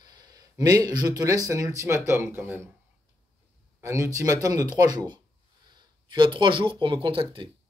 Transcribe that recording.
Mais je te laisse un ultimatum quand même. Un ultimatum de 3 jours. Tu as 3 jours pour me contacter.